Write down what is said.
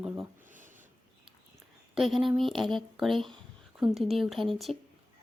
করব। তো এখানে আমি এক এক করে খুন্তি দিয়ে উঠায় নিচ্ছি।